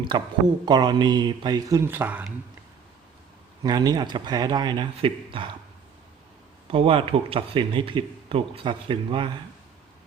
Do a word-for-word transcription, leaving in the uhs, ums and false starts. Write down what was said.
กับคู่กรณีไปขึ้นศาล งานนี้อาจจะแพ้ได้นะสิบดาบ เพราะว่าถูกตัดสินให้ผิดถูกตัดสินว่า